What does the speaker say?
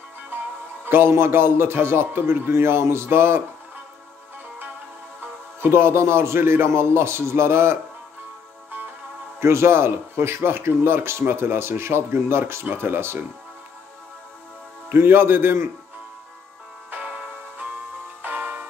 Qalmaqallı, təzadlı bir dünyamızda Xudadan arzu eləyirəm, Allah sizlərə gözəl, xoşbəxt günlər qismət eləsin, şad günlər qismət eləsin. Dünya dedim,